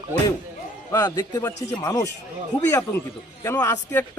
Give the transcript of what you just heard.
পরেও দেখতে পাচ্ছি যে মানুষ খুবই আতঙ্কিত। কেন আজকে একটা